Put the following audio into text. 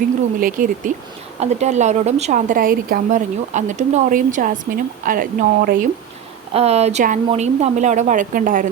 റൂമിലേക്ക് ഇരുത്തി. എന്നിട്ട് എല്ലാവരോടും ശാന്തരായിരിക്കാൻ പറഞ്ഞു. എന്നിട്ടും നോറയും ജാസ്മിനും നോറയും ജാൻമോണിയും തമ്മിൽ അവിടെ വഴക്കുണ്ടായിരുന്നു.